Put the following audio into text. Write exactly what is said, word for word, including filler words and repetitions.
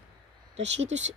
Dat schiet dus.